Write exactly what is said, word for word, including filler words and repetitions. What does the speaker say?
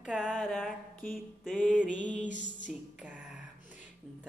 Característica. Então,